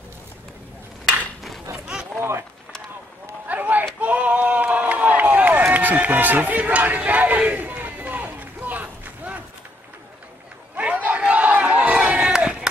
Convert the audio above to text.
That's impressive.